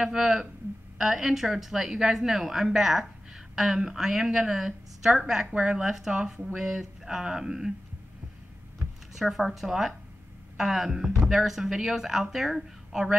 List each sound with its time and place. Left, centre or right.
0.0 s a woman's voice: centre
5.5 s speech: right
5.8 s a woman's voice: centre
9.1 s a woman's voice: centre